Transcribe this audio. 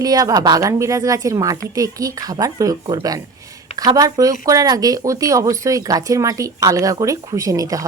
বা বাগান বিলাস গাছের মাটিতে কি খাবার প্রয়োগ করবেন? খাবার প্রয়োগ করার আগে অতি অবশ্যই গাছের মাটি আলগা করে খুশে নিতে হবে।